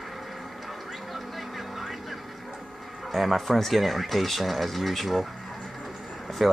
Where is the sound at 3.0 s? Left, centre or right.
Centre.